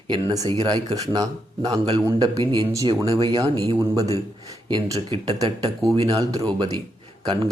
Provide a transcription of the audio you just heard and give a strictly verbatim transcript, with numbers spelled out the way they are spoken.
என்ன செய்கிறாய் கிருஷ்ணா? நாங்கள் உண்ட பின் எஞ்சிய உணவையா நீ உண்பது என்று கிட்டத்தட்ட கூவினாள் திரௌபதி. கண்கள்.